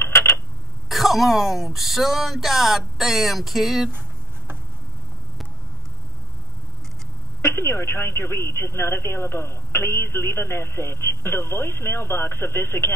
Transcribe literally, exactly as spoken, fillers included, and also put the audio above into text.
Come on, son. God damn, kid. The person you are trying to reach is not available. Please leave a message. The voicemail box of this account.